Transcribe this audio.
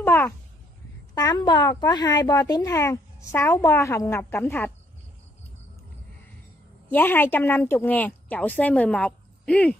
Bo 8 bo có 2 bo tím than, 6 bo hồng ngọc cẩm thạch. Giá 250.000, chậu C11.